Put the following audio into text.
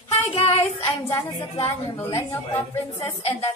Hi guys! I'm Janah Zaplan, your Millennial Pop Princess, and